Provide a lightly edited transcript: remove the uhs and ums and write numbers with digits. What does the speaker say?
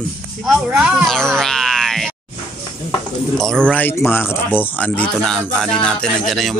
Alright! Alright. Alright mga katakbo, andito na ang kanin natin. Nandiyan na yung